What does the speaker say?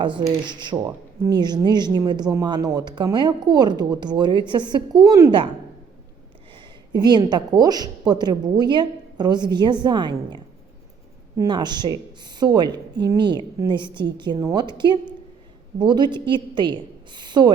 Показує, що між нижніми двома нотками акорду утворюється секунда. Він також потребує розв'язання. Наші соль і мі нестійкі нотки будуть іти соль.